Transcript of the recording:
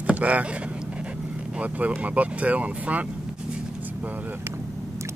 The back, while I play with my bucktail on the front. That's about it.